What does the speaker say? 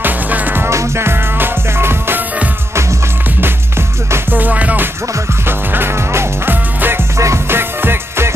Down, down, down, down. The rider, one of Tick, tick, tick, tick, tick.